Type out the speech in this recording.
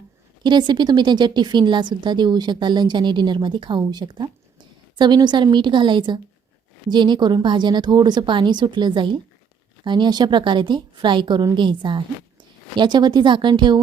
ही recipe तुम्ही त्यांच्या टिफिनलासुद्धा देऊ शकता, लंच आणि डिनरमध्ये खाऊ शकता. चवीनुसार मीठ घालायचं, जेणेकरून भाज्यांना थोडंसं पाणी सुटलं जाईल आणि अशा प्रकारे ते फ्राय करून घ्यायचं आहे. याच्यावरती झाकण ठेवून.